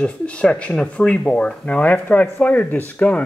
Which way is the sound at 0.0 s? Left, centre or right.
Centre.